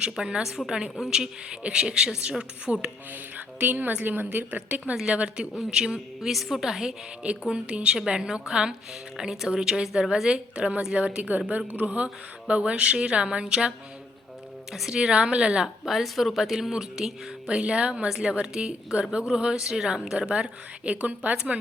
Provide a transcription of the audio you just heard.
250 फूट आणि उंची 161 फूट. तीन मजली मंदिर, प्रत्येक मजल्यावरती उंची 20 फूट आहे. एकूण 392 खांब आणि 44 दरवाजे. तळमजल्यावरती गर्भगृह, भगवान श्रीरामांच्या श्रीरामलला बालस्वरूपातील मूर्ती. पहिल्या मजल्यावरती गर्भगृह, श्रीराम दरबार. एकूण पाच.